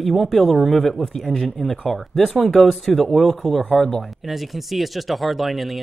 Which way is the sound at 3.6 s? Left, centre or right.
Centre.